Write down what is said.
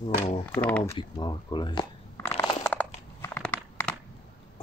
O, krąpik mały kolejny.